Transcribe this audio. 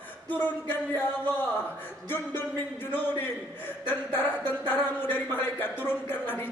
Turunkan ya Allah jundun min junudin, tentara-tentaramu dari malaikat turunkanlah di